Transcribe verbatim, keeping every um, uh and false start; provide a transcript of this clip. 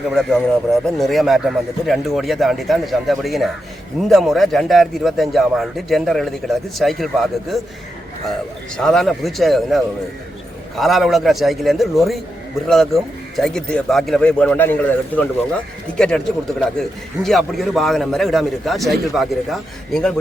விட துவங்கின நிறைய மாற்றம் வந்துட்டு ரெண்டு கோடியை தாண்டி தான் இந்த சந்தை பிடிக்கினேன். இந்த முறை ரெண்டாயிரத்தி இருபத்தஞ்சாம் ஆண்டு டெண்டர் எழுதி கிடக்கு சைக்கிள் பார்க்குக்கு. சாதாரண புதுச்ச என்ன காலால் உழக்கிற சைக்கிள்லேருந்து லொரி விடுறதுக்கும் சைக்கிள் பாக்கியில் போய் வேணும்னா நீங்கள் அதை எடுத்துக்கொண்டு போங்க, டிக்கெட் அடித்து கொடுத்துக்கிடாக்கு. இங்கே அப்படி ஒரு வாகனம் வேற இடம் இருக்கா, சைக்கிள் பாக்கு இருக்கா? நீங்கள்.